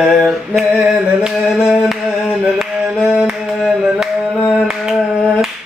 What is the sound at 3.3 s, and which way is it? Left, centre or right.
Music, centre.